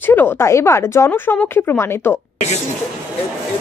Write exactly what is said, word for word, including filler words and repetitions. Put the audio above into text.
ছিল তা এবার জনসমক্ষে প্রমাণিত।